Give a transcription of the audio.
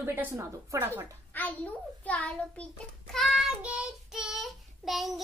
बेटा सुना दो फटाफट। आलू चालो पीता खा गए थे।